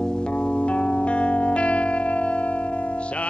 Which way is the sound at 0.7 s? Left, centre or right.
Left.